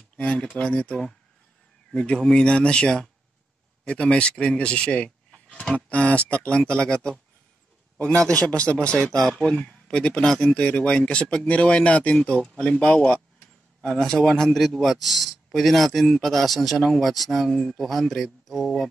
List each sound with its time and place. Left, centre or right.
0.2 s speech: centre
12.2 s speech: centre
13.8 s speech: centre